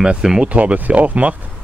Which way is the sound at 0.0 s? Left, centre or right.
Centre.